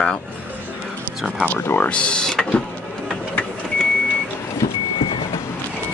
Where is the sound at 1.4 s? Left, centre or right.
Left; by 3.9 s centre.